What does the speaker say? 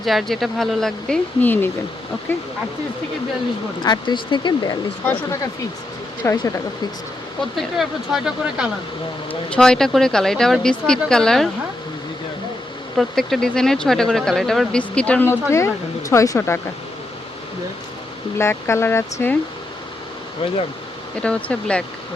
যার যেটা ভালো লাগবে নিয়ে নেবেন। ওকে, 38 থেকে 42 বডি। 38 থেকে 42। 600 টাকা ফিক্সড। 600 টাকা ফিক্সড। প্রত্যেকটা আপনার 6টা করে কালার। 6টা করে কালার। এটা আবার বিস্কিট কালার। হ্যাঁ, প্রত্যেকটা ডিজাইনের 6টা করে কালার। এটা আবার বিস্কিটের মধ্যে 600 টাকা। ব্ল্যাক কালার আছে, এটা হচ্ছে ব্ল্যাক।